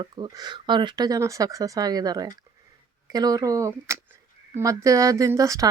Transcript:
ಅವ್ರು ಎಷ್ಟೋ ಜನ ಸಕ್ಸಸ್ ಆಗಿದ್ದಾರೆ. ಕೆಲವರು ಮಧ್ಯದಿಂದ.